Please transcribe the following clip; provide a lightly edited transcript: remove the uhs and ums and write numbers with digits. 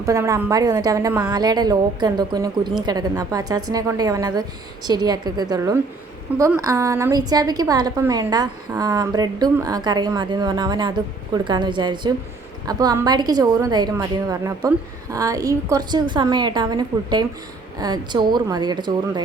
അപ്പോൾ നമ്മുടെ അമ്പാടി വന്നിട്ട് അവന്റെ മാലയുടെ ലോക്ക് എന്തോ കുഞ്ഞ് കുരുങ്ങി കിടക്കുന്നത്. അപ്പോൾ അച്ചാച്ചനെ കൊണ്ട് അവനത് ശരിയാക്കത്തുള്ളൂ. അപ്പം നമ്മൾ ഇച്ചാപ്പിക്ക് പാലപ്പം വേണ്ട, ബ്രെഡും കറിയും മതി എന്ന് പറഞ്ഞു. അവനത് കൊടുക്കാമെന്ന് വിചാരിച്ചു. അപ്പോൾ അമ്പാടിക്ക് ചോറും തൈരും മതി എന്ന് പറഞ്ഞു. അപ്പം ഈ കുറച്ച് സമയമായിട്ട് അവന് ഫുൾ ടൈം ചോറ് മതി കേട്ടോ, ചോറും തൈരും.